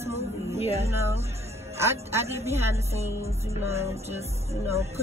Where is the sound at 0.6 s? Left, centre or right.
Centre.